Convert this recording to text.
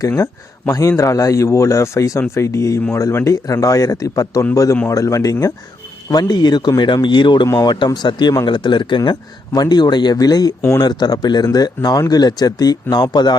இருக்குங்க. மஹேந்திராவில் இவோவில் 575 DI model வண்டி, 2019 model வண்டிங்க. வண்டி இருக்கும் இடம் ஈரோடு மாவட்டம் சத்தியமங்கலத்தில் இருக்குங்க. வண்டியுடைய விலை ஓனர் தரப்பிலிருந்து 4,40,000.